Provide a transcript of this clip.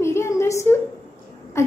मेरे अंदर से।